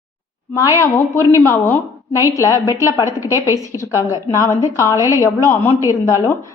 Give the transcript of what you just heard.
மாயாவும் பூர்ணிமாவும் நைட்டில் பெட்டில் படுத்துக்கிட்டே பேசிக்கிட்டு இருக்காங்க. நான் வந்து காலையில் எவ்வளோ அமௌண்ட் இருந்தாலும்